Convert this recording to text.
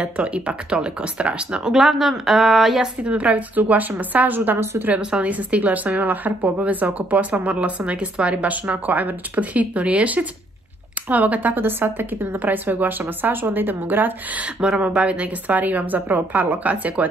To ipak toliko strašno. Uglavnom, ja sad idem napraviti tu gua sha masažu. Danas ujutro jednostavno nisam stigla jer sam imala hrpu obaveza oko posla, morala sam neke stvari baš onako, ajmo reći, pod hitno riješiti. Tako da sad tek idem napraviti svoju gua sha masažu, onda idem u grad, moram obaviti neke stvari, imam zapravo par lokacija koje